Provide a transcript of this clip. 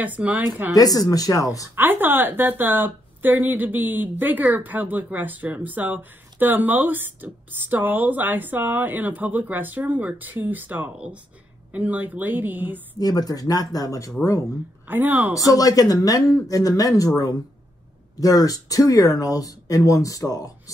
Yes, my kind. This is Michelle's. I thought that there needed to be bigger public restrooms. So the most stalls I saw in a public restroom were 2 stalls. And like ladies. Yeah, but there's not that much room. I know. So like in the men's room, there's 2 urinals and 1 stall.